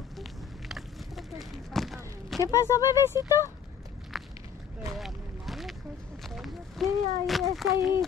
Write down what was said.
¿Qué pasó, bebecito? Sí, ahí es ahí.